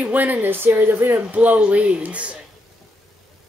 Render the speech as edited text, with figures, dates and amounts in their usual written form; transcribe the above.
Win in this series if we didn't blow leads.